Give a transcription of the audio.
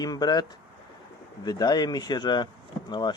Inbred. Wydaje mi się, że no właśnie.